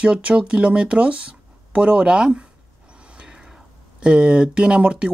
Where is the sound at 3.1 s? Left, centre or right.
Centre.